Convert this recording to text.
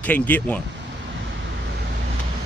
Can't get one.